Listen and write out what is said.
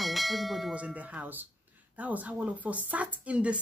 Everybody was in the house. That was how all of us sat in the